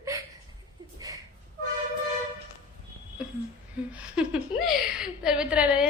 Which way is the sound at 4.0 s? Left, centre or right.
Centre.